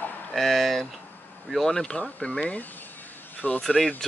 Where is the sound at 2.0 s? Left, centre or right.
Left.